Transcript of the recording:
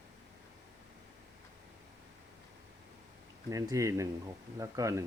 เน้นที่ 16 แล้วก็